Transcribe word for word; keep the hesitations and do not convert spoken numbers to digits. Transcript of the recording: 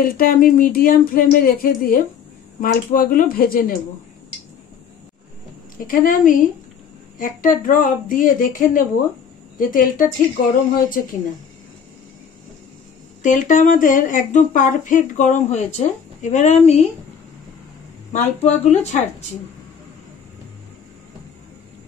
তেলটা আমি মিডিয়াম ফ্লেমে রেখে দিয়ে মালপোয়াগুলো ভেজে নেব। এখানে আমি একটা ড্রপ দিয়ে দেখে নেব যে তেলটা ঠিক গরম হয়েছে কিনা। তেলটা আমাদের একদম পারফেক্ট গরম হয়েছে। এবারে আমি মালপোয়াগুলো ছাড়ছি।